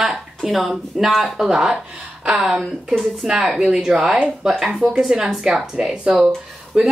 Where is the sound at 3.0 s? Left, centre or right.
Centre.